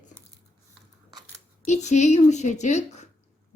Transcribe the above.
İçi yumuşacık.